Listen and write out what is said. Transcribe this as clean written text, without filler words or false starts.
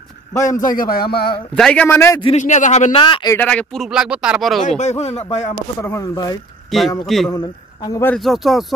ভাই আমি জায়গা ভাই আমার জায়গা মানে জিনিস নিয়ে যাবেন না, এটার আগে প্রুফ লাগবে তারপরে হবো। ভাই শুনেন ভাই, আমার কথাটা শুনেন ভাই। কি? আমার কথাটা শুনেন, আমার বাড়ি।